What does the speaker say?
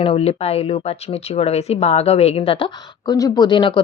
ఉల్లిపాయలు, పచ్చిమిర్చి కూడా వేసి బాగా వేగిన తర్వాత కొంచెం పుదీనా.